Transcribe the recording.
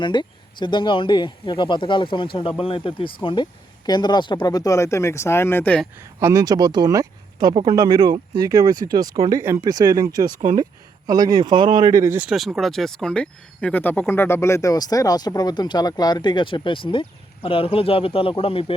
అండి. సిద్ధంగా ఉండి ఈ యొక్క పథకాలకు సంబంధించిన డబ్బులను అయితే తీసుకోండి. కేంద్ర రాష్ట్ర ప్రభుత్వాలు అయితే మీకు సాయాన్ని అయితే అందించబోతూ ఉన్నాయి. తప్పకుండా మీరు ఈకేవైసీ చేసుకోండి, ఎన్పిసిఐ లింక్ చేసుకోండి, అలాగే farmer ID registration కూడా చేసుకోండి. మీకు తప్పకుండా డబ్బులు అయితే వస్తాయి. రాష్ట్ర ప్రభుత్వం చాలా క్లారిటీగా చెప్పేసింది. మరి అర్హుల జాబితాలో కూడా మీ పేరు.